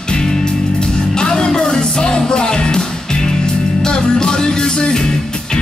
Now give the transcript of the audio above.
I've been burning so bright, everybody can see.